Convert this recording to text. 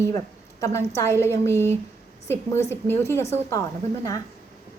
แบบกำลังใจเรายังมี10มือ10นิ้วที่จะสู้ต่อนะเพื่อนๆนะ